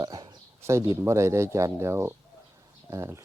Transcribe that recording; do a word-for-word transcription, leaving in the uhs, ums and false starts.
ใส่ดินบ่ได้ได้อาจารย์เดี๋ยว เอ่อ